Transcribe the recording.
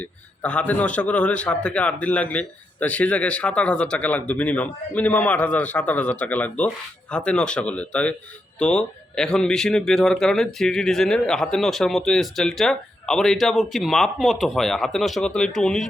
তা হাতে নকশা করা হলে 7 থেকে 8 দিন লাগলে তা সে জায়গায় 7-8 হাজার টাকা লাগতো, মিনিমাম 8,000, 7-8 হাজার টাকা লাগতো হাতে নকশা করলে। তাই তো এখন মেশিনে বের হওয়ার কারণে 3D ডিজাইনের হাতে নকশার মতো স্টাইলটা, আবার এটা আবার কি মাপ মতো হয়, হাতে নকশা করতে হলে একটু 19।